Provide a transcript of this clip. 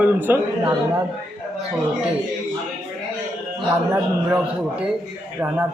तुमचं? नागनाथ सोरटे, नागनाथ भीमराव सोरटे, राहणार.